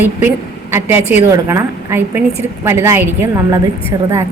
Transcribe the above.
ഐപ്പിൻ attach ചെയ്ത് കൊടുക്കണം. ഐപ്പിൻ ഇച്ചിരി വലുതായിരിക്കും, നമ്മളത് ചെറുതാക്കി.